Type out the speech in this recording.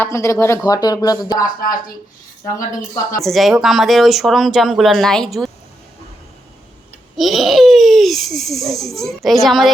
আপনাদের ঘরে ঘটেরগুলো তো আসি রঙ্গাডঙ্গি কথা। আচ্ছা, যাই হোক, আমাদের ওই সরঞ্জামগুলো নাই। তো এই যে আমাদের।